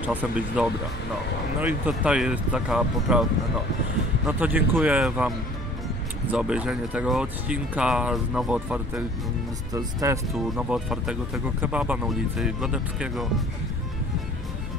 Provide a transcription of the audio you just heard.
Czasem być dobra. No i to jest taka poprawna, no. No to dziękuję wam za obejrzenie tego odcinka z testu nowo otwartego tego kebaba na ulicy Godebskiego.